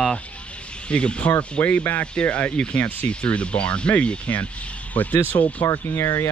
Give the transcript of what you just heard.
You can park way back there. You can't see through the barn. Maybe you can. But this whole parking area.